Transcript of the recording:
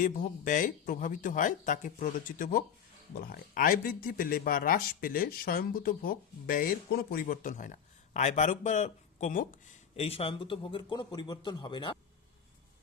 ভোগ ব্যয় প্রভাবিত হয় তাকে প্ররোচিত ভোগ বলা হয়। আয় বৃদ্ধি পেলে বা হ্রাস পেলে স্বয়ম্ভূত ভোগ ব্যয়ের কোনো পরিবর্তন হয় না। আয় বাড়ুক বা কমুক, এই স্বয়ম্ভূত ভোগের কোনো পরিবর্তন হবে না।